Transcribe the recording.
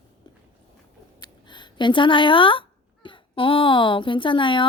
괜찮아요? 괜찮아요.